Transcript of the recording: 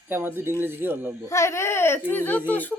আমার দুটি ইংরেজি কি লাগবো? হায় রে, তুই যত।